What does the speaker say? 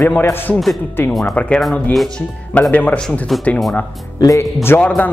Abbiamo riassunte tutte in una, perché erano 10, ma le abbiamo riassunte tutte in una. Le Jordan.